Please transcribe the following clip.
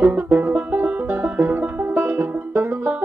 (no speech)